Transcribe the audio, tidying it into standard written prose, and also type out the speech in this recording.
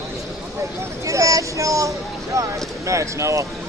Good match, Noah. Good match, Noah.